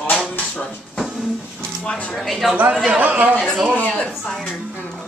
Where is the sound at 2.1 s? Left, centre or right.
Centre.